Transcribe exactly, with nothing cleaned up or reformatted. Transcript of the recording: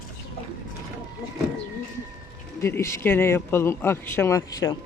Bir iskele yapalım akşam akşam.